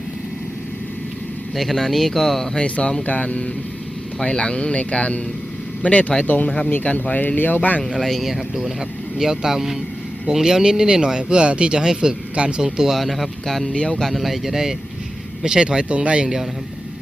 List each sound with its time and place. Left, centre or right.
1.5 s speech: centre
2.6 s speech: left
7.9 s speech: centre
12.9 s speech: centre
13.7 s speech: left
14.0 s speech: centre; by 16.3 s right